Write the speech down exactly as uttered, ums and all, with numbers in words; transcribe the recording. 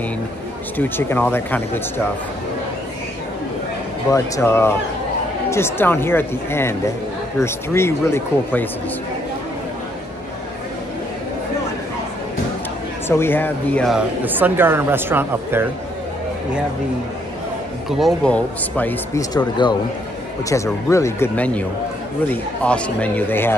Stewed chicken, all that kind of good stuff. But uh, just down here at the end, there's three really cool places. So we have the, uh, the Sun Garden restaurant up there. We have the Global Spice Bistro to Go, which has a really good menu, really awesome menu. They have.